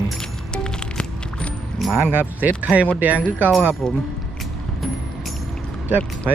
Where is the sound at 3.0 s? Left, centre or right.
Right.